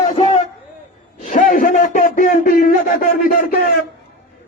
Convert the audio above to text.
সেই সমস্ত বিএনপির নেতা কর্মীদেরকে।